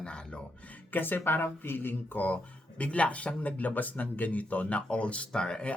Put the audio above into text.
Manalo. Kasi parang feeling ko, bigla siyang naglabas ng ganito na all-star. Eh,